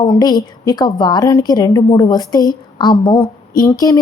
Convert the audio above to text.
ఉండి ఇక వారానికి 2-3 వస్తే అమ్మో ఇంకేమి.